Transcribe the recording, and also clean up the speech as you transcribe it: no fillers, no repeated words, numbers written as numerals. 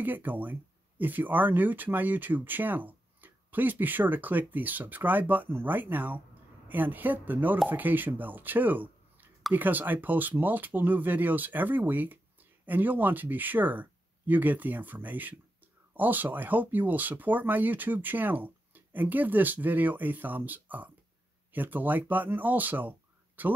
Get going, if you are new to my YouTube channel, please be sure to click the subscribe button right now and hit the notification bell too, because I post multiple new videos every week and you'll want to be sure you get the information. Also, I hope you will support my YouTube channel and give this video a thumbs up. Hit the like button also to